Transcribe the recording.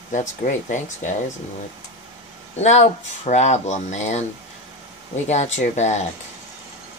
That's great, thanks, guys. And like, no problem, man. We got your back.